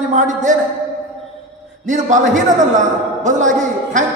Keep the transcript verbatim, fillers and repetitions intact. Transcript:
ಮಾಡಿದ್ದೇನೆ. ನೀನು ಬಲಹೀನನಲ್ಲ, ಬದಲಾಗಿ thank.